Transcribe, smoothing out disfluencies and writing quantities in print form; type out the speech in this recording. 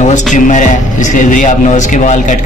Knows trimmer है, इसके ज़रिए आप नोज़ के बाल कट।